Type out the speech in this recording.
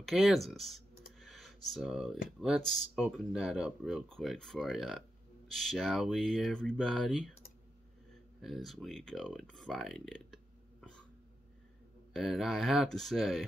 Kansas. So let's open that up real quick for you, shall we, everybody? As we go and find it. And I have to say,